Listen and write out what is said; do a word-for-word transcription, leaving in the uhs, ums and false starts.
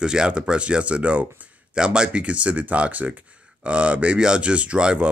'Cause you have to press yes or no. That might be considered toxic. Uh, maybe I'll just drive up.